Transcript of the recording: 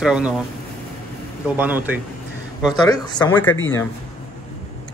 Равно долбанутый. Во-вторых, в самой кабине.